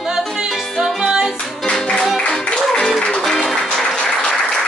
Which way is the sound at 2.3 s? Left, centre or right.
Centre.